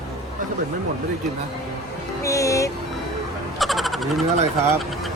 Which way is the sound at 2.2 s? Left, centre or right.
Centre.